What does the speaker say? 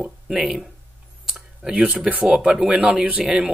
name used before, but we're not using anymore.